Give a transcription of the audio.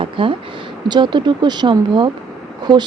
রাখা। যতটুকু সম্ভব।